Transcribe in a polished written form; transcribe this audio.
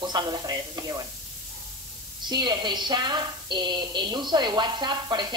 Usando las redes, así que bueno. Sí, desde ya, el uso de WhatsApp, por ejemplo,